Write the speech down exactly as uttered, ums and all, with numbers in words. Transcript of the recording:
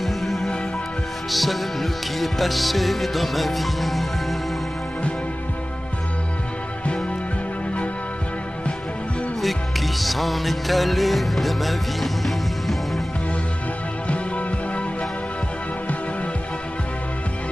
Celle qui est passée dans ma vie et qui s'en est allée de ma vie.